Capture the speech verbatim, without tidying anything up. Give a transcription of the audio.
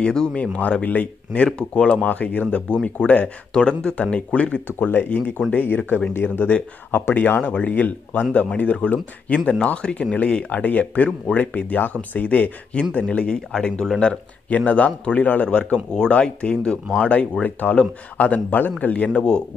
எதுவுமே மாறவில்லை. நெருப்பு கோலமாக இருந்த பூமி கூட தொடர்ந்து தன்னை குளிர்வித்துக் கொள்ள இயங்கிக் கொண்டே இருக்க வேண்டியிருந்தது. அப்படியான வழியில் வந்த மனிதர்களும் இந்த நாகரிக நிலையை அடைய பெரும் உழைப்பை தியாகம் செய்தே இந்த நிலையை அடைந்துள்ளனர். என்னதான் தொழிலாளர் வர்க்கம் ஓடாய் தேய்ந்து மாடாய் உழைத்தாலும் அதன் பலன்கள் என்னவோ.